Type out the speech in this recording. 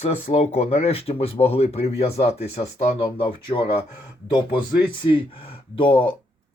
Це Славко. Нарешті ми змогли прив'язатися станом на вчора до позицій, до.